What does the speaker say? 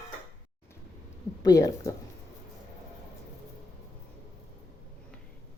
ഉപ്പ് ചേർക്കുക.